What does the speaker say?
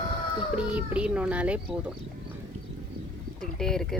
இப்படி இப்படின்னோனாலே போதும், கிட்டே இருக்குது.